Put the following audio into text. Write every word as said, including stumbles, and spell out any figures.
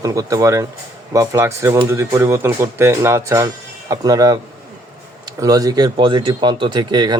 করতে পারেন, বা ফ্লাক্স রিবন যদি পরিবর্তন করতে না চান, আপনারা লজিকের পজিটিভ প্রান্ত থেকে এখানে।